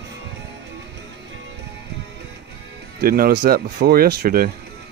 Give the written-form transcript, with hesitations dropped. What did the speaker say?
Didn't notice that before yesterday.